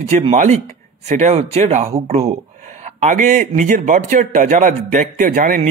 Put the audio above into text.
যে মালিক সেটা হচ্ছে রাহু গ্রহ। আগে নিজের বার্থ চার্টটা যারা দেখতে জানেন,